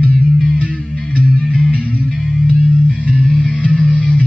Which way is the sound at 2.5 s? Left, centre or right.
Centre.